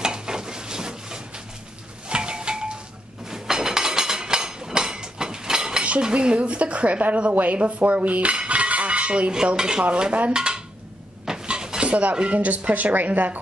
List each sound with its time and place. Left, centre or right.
0.0 s a sound: centre
5.9 s speech: right
8.4 s dishes: right
11.2 s cupboard open or close: right
11.8 s speech: right